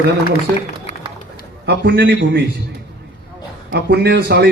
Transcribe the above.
બધાને મળશે. આ પુણ્યની ભૂમિ છે, આ પુણ્યશાળી.